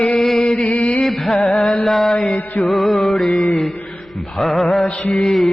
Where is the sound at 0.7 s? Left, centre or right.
Left.